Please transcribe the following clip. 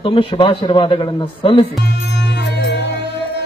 ಮತ್ತೊಮ್ಮೆ ಶುಭಾಶೀರ್ವಾದಗಳನ್ನು ಸಲ್ಲಿಸಿ.